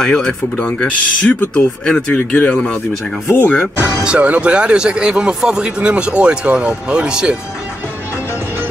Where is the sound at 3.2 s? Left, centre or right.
Left.